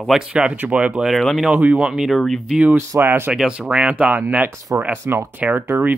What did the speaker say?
Like, subscribe, hit your boy up later. Let me know who you want me to review slash, I guess, rant on next for SML character review.